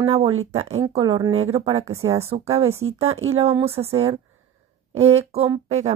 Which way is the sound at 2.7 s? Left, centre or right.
Right.